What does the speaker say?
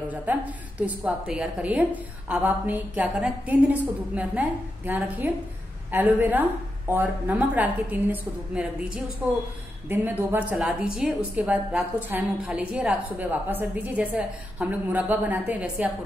हो जाता है। तो इसको आप तैयार करिए। अब आपने क्या करना है, 3 दिन इसको धूप में रखना है, ध्यान रखिए। एलोवेरा और नमक डाल के 3 दिन इसको धूप में रख दीजिए। उसको दिन में 2 बार चला दीजिए। उसके बाद रात को छाया में उठा लीजिए, रात सुबह वापस रख दीजिए। जैसे हम लोग मुरब्बा बनाते हैं वैसे आपको।